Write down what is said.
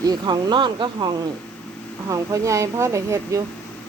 อีกห้องนอนก็ห้องพ่อใหญ่พอได้เฮ็ดอยู่